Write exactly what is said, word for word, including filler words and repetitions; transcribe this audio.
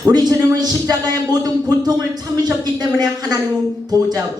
우리 주님은 십자가의 모든 고통을 참으셨기 때문에 하나님은 보좌.